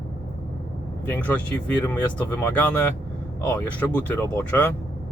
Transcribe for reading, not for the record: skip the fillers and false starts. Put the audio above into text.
W większości firm jest to wymagane. O, jeszcze buty robocze.